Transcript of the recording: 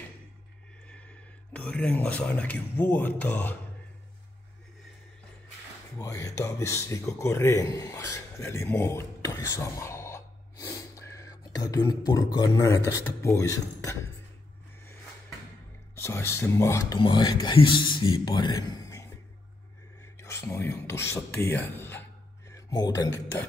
Tuo rengas ainakin vuotaa. Vaihdetaan vissiin koko rengas, eli moottori samalla. Täytyy nyt purkaa nää tästä pois, että sais sen mahtumaan ehkä hissiä paremmin, jos noi on tossa tiellä. Muutenkin täytyy.